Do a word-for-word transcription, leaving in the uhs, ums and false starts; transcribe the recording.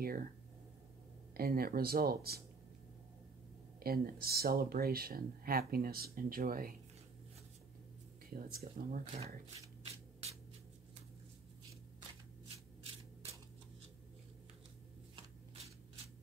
Here, and it results in celebration, happiness, and joy. Okay, let's get one more card.